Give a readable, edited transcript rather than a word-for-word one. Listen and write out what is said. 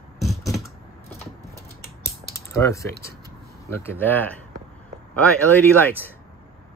Perfect. Look at that. All right, LED lights.